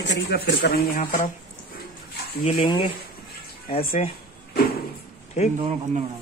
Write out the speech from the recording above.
तरीका फिर करेंगे यहाँ पर, अब ये लेंगे ऐसे, ठीक, दोनों फंदे बना।